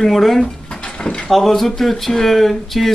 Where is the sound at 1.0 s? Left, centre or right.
Left.